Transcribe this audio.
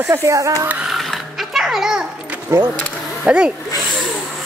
Ça, c'est orange. Attends, là. Vas-y.